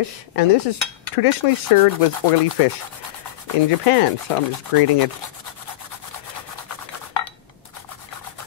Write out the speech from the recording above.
And this is traditionally served with oily fish in Japan. So I'm just grating it.